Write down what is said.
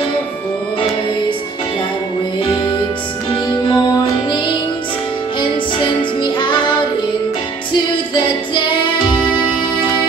Voice that wakes me mornings and sends me out into the day.